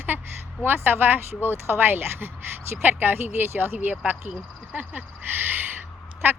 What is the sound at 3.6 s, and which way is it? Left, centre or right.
Speech, right.